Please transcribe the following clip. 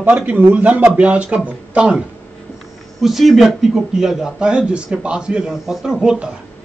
पर कि मूलधन व ब्याज का भुगतान उसी व्यक्ति को किया जाता है जिसके पास ये ऋण पत्र होता है।